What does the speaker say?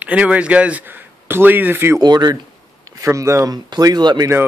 Anyways, guys, please, if you ordered from them, please let me know.